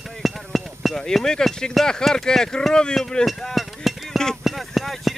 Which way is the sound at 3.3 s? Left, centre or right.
Centre.